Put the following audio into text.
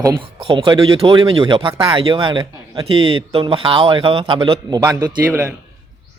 ผมเคยดู YouTube ที่มันอยู่แถวภาคใต้เยอะมากเลยที่ต้นมะพร้าวอะไรเขาทำเป็นรถหมู่บ้านตุ๊จี๊ไปเลย